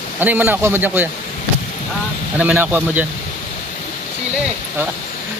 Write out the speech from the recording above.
Ano yung manakuha mo dyan, kuya? Ano yung manakuha mo dyan? Sili. Ah.